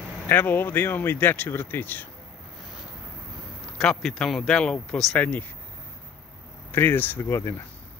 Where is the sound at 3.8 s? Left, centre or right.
Centre.